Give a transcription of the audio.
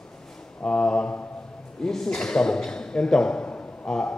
Isso está bom. Então,